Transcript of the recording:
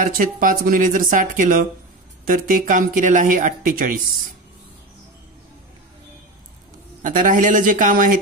4/5 गुणिले जर 60 केलं तर ते काम केलेलं आहे 48. आता राहिलेलं जे काम आहे.